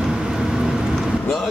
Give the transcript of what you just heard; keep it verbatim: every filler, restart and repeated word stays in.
No.